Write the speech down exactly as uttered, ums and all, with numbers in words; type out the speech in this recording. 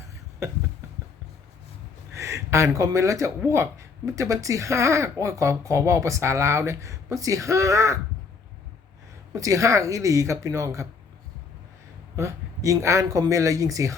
อ่านคอมเมนต์แล้วจะอ้วก มันจะมันสิฮากโอ้ยขอขอเว่าภาษาลาวเนี่ยมันสิฮาก มันสิฮากอีหลีครับพี่น้องครับ ฮะยิ่งอ่านคอมเมนต์แล้วยิ่งสิ